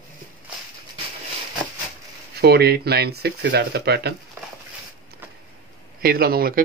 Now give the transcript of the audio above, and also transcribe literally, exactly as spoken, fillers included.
Four eight nine six இது அடுத்த pattern. இதில் வந்து உங்களுக்கு.